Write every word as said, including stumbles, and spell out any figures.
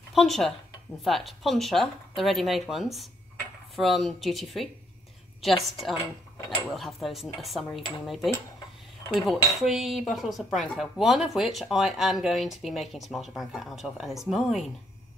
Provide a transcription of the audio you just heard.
Poncha, in fact, poncha, the ready-made ones from Duty Free. Just, um, we'll have those in a summer evening maybe. We bought three bottles of Branca, one of which I am going to be making tomato branca out of, and it's mine.